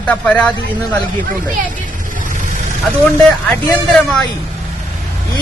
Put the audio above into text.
പരാതി ഇന്ന് നൽകിയിട്ടുണ്ട്. അതുകൊണ്ട് അടിയന്തരമായി ഈ